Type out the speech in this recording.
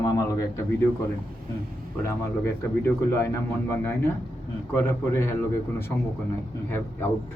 আমার লগে একটা ভিডিও করেন। পরে আমার লগে একটা ভিডিও করলো, আয়না মন ভাঙা আয়না। করার পরে হ্যার লগে কোনো সম্পর্ক নাই, হ্যাঁ আউট।